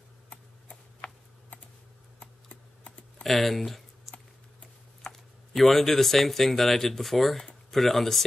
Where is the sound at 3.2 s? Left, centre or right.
Centre.